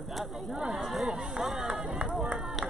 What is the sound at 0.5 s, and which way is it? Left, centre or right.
Chatter, right.